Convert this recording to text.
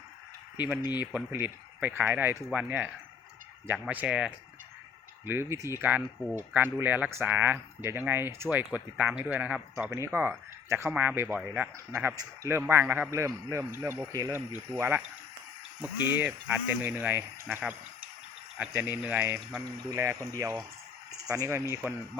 ที่มันมีผลผลิตไปขายได้ทุกวันเนี่ย อยากมาแชร์ หรือวิธีการปลูกการดูแลรักษา เดี๋ยวยังไงช่วยกดติดตามให้ด้วยนะครับ ต่อไปนี้ก็จะเข้ามาบ่อยๆแล้วนะครับ เริ่มว่างแล้วครับ เริ่มโอเค เริ่มอยู่ตัวละ เมื่อกี้อาจจะเหนื่อยๆนะครับ อาจจะเหนื่อยๆมันดูแลคนเดียว ตอนนี้ก็มีคน